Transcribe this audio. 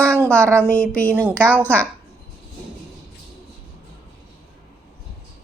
ร้างบารมีปี19ค่ะ